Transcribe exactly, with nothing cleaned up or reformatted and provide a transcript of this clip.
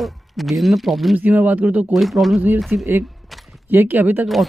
Game में problems की मैं बात करूँ तो कोई प्रॉब्लम्स नहीं है, सिर्फ एक ये कि अभी तक।